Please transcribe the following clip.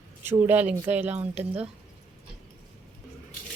చూడాలి ఇంకా ఎలా ఉంటుందో.